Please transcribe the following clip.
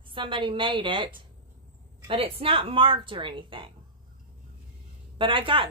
Somebody made it, but it's not marked or anything. But I got